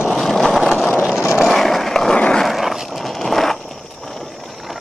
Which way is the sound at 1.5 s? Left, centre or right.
Centre.